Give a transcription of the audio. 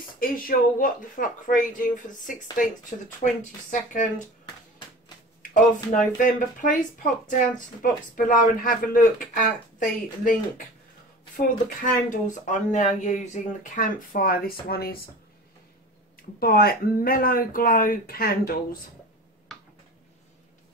This is your What the Fuck reading for the 16th to the 22nd of November. Please pop down to the box below and have a look at the link for the candles I'm now using, the campfire. This one is by Mellow Glow Candles.